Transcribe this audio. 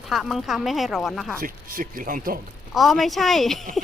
ทะมั้งคะไม่ให้ร้อนนะคะ Cykelhandtag. อ๋อไม่ใช่